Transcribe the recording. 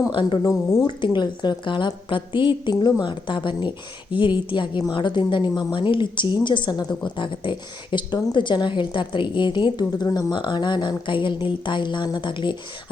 ಅಂದ್ರೂ 3 ತಿಂಗಳ ಕಾಲ ಪ್ರತಿ ತಿಂಗಳು ಮಾಡ್ತಾ ಬನ್ನಿ. ಈ ರೀತಿಯಾಗಿ ಮಾಡೋದ್ರಿಂದ ನಿಮ್ಮ ಮನೇಲಿ ಚೇಂಜಸ್ ಅನ್ನೋದು ಗೊತ್ತಾಗುತ್ತೆ. ಎಷ್ಟೊಂದು ಜನ ಹೇಳ್ತಾ ಇರ್ತಾರೆ, ಏನೇ ದುಡಿದ್ರೂ ನಮ್ಮ ಹಣ ನನ್ನ ಕೈಯಲ್ಲಿ ನಿಲ್ತಾ ಇಲ್ಲ ಅನ್ನೋದಾಗಲಿ.